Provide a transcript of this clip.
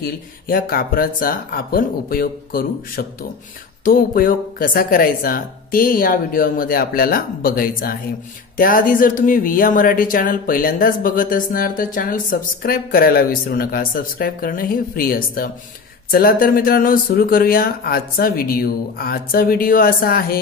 या कापराचा आपण उपयोग करू शकतो. तो उपयोग कसा करायचा ते या व्हिडिओमध्ये आपल्याला बघायचं आहे. त्याआधी जर तुम्ही विया मराठी चॅनल पहिल्यांदाच बघत असणार तर चॅनल सबस्क्राईब करायला विसरू नका. सबस्क्राईब करणं हे फ्री असतं. चला तर मित्रांनो, सुरू करूया आजचा व्हिडिओ. आजचा व्हिडिओ असा आहे.